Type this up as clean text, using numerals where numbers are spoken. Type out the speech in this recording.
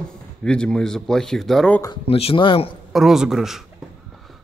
Видимо, из-за плохих дорог. Начинаем розыгрыш.